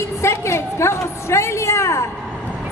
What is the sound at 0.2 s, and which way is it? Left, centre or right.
A woman's voice, left.